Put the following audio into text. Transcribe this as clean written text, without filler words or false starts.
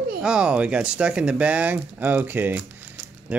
Oh, it got stuck in the bag? Okay.